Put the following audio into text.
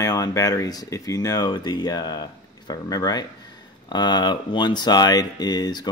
Ion batteries, if you know the, if I remember right, one side is